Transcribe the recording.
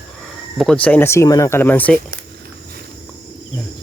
Bukod sa inasiman ng kalamansi. Yan.